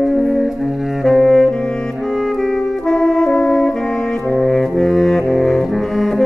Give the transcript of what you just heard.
(no speech)